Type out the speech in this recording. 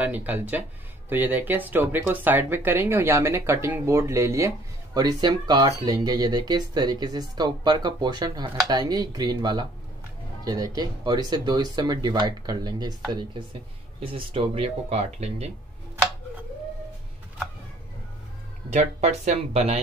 निकल जाए। तो ये देखिए स्ट्रॉबेरी को साइड में करेंगे और यहाँ मैंने कटिंग बोर्ड ले लिए और इसे हम काट लेंगे। ये देखिए इस तरीके से इसका ऊपर का पोर्शन हटाएंगे, ग्रीन वाला, ये देखिए, और इसे दो हिस्सों में डिवाइड कर लेंगे इस तरीके से। इस स्ट्रॉबेरी को काट लेंगे। झटपट से हम बनाएंगे।